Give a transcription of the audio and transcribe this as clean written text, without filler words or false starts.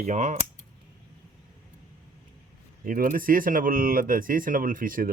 இது வந்து seasonable fish. இது.